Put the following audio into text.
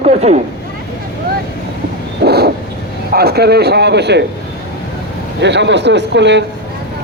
করছি। আজকের এই সমাবেশে যে সমস্ত স্কুলের